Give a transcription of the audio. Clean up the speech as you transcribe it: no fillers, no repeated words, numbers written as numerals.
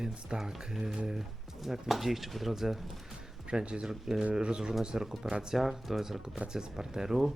Więc tak, jak widzieliście po drodze, wszędzie jest rozłożona jest rekuperacja. To jest rekuperacja z parteru.